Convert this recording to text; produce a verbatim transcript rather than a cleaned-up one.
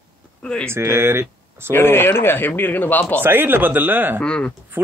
சரி, எடுங்க எடுங்க, எப்படி இருக்குன்னு பாப்போம். சைடுல பார்த்தல. ம்.